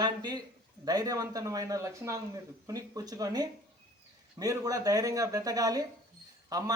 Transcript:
ఇలాంటి ధైర్యవంతమైన లక్షణాలను మీరు పుణికి పుచ్చుకొని మీరు కూడా ధైర్యంగా బ్రతకాలి. అమ్మ.